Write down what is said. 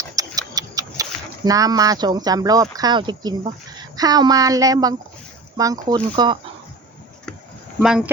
น้ำมาสองสามรอบ ข้าวจะกินบ่ ข้าวมาแล้ว บางคนก็ บางเจ้า